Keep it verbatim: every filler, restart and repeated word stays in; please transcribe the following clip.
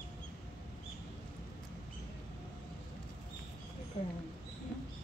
Good girl.